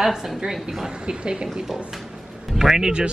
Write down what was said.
Have some drink. You want to keep taking people's. Brandy just